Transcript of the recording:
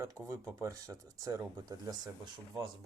Ви, по-перше, це робите для себе, щоб у вас